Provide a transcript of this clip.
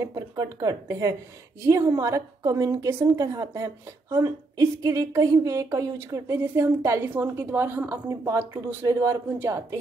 प्रकट करते हैं। ये हमारा कम्युनिकेशन कहलाता है। हम इसके लिए कई वे का यूज करते हैं, जैसे हम टेलीफोन के द्वारा हम अपनी बात को दूसरे द्वारा पहुंचाते।